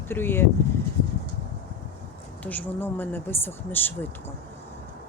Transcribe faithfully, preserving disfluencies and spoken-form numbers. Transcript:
Тож воно в мене висохне швидко.